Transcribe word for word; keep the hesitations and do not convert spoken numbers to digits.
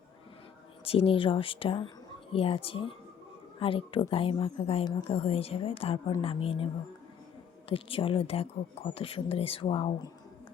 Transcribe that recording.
চিনির রসটা ইয়ে আছে, আর একটু গায়ে মাখা গায়ে মাখা হয়ে যাবে, তারপর নামিয়ে নেব। তো চলো দেখো কত সুন্দর, ওয়াও।